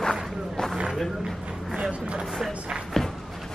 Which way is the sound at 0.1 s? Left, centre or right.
Centre.